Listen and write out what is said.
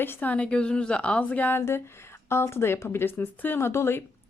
5 tane gözünüze az geldi. 6 da yapabilirsiniz. Tığıma dolayıp